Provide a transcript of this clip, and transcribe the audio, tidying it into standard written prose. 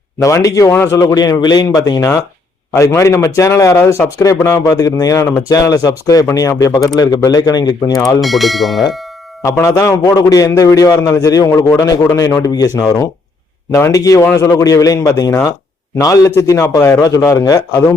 இந்த வண்டிக்கு ஓனர் சொல்லக்கூடிய விலைன்னு பார்த்தீங்கன்னா, அதுக்கு முன்னாடி நம்ம சேனலை யாராவது சப்ஸ்கிரைப் பண்ணாமல் பார்த்துக்கிட்டு இருந்தீங்கன்னா நம்ம சேனலை சப்ஸ்கிரைப் பண்ணி அப்படியே பக்கத்தில் இருக்க பெல் ஐக்கானையும் கிளிக் பண்ணி ஆல்னு போட்டு வச்சுக்கோங்க. அப்போனா தான் நம்ம போடக்கூடிய எந்த வீடியோவாக இருந்தாலும் சரி உங்களுக்கு உடனே உடனே நோட்டிஃபிகேஷன் வரும். இந்த வண்டிக்கு ஓனர் சொல்லக்கூடிய விலைன்னு பார்த்தீங்கன்னா 4,40,000 ரூபா சொல்கிறாருங்க. அதுவும்.